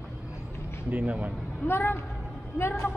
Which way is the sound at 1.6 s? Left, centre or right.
Left.